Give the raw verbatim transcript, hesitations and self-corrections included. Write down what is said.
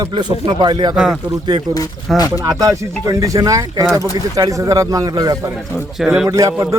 आपले स्वप्न पाहिले, आता हे करू ते करू, पण आता अशी जी कंडिशन आहे, त्याच्या बगीचे चाळीस हजारात मागितला व्यापारी. त्याला म्हटलं या पद्धत.